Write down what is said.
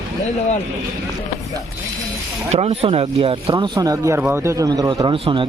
311, 311 ભાવ થયો છે મિત્રો, 300.